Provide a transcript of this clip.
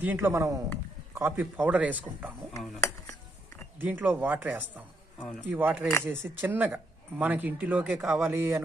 దీంట్లో మనం coffee powder వేసుకుంటాము. అవును. దీంట్లో వాటర్ వేస్తాము. అవును. ఈ వాటర్ వేసేసి చిన్నగా మనకి ఇంటిలోకే కావాలి.